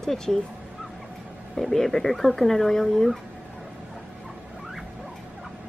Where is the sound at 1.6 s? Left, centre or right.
Centre.